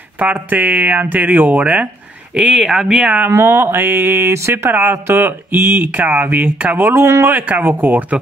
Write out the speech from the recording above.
Parte anteriore, e abbiamo separato i cavi, cavo lungo e cavo corto.